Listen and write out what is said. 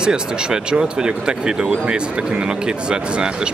Sziasztok, Sved Zsolt vagyok, a Tech Videót nézitek innen a 2017-es.